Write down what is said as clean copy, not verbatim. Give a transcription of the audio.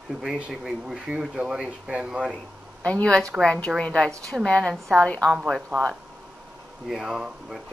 Who basically refused to let him spend money. And U.S. grand jury indicts two men in Saudi envoy plot. Yeah, but.